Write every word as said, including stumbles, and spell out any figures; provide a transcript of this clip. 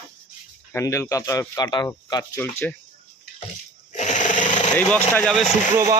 Handle কাটা কাটা কাজ চলছে। এই বক্সটা যাবে শুক্রবার।